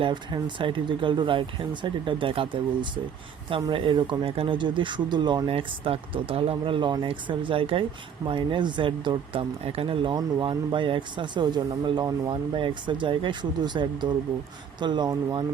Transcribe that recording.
Left hand side is equal to right hand side, এটা দেখাতে বলছে। তো আমরা এরকম এখানে যদি শুধু লন এক্স থাকতো, তাহলে আমরা লন এক্সের জায়গায় মাইনাস জেড ধরতাম। এখানে loan one by x আছে, ওই জন্য আমরা loan one by এক্সের জায়গায় শুধু জেড ধরবো। তো লন ওয়ান।